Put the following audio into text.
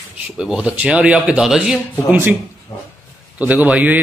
सोफे बहुत अच्छे हैं। और ये आपके दादाजी हैं हुकुम सिंह? तो देखो भाई, ये।